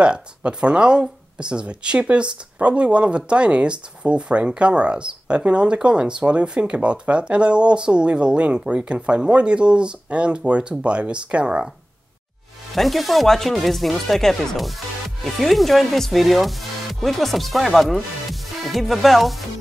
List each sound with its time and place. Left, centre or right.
0.0 s speech: right
12.7 s speech: centre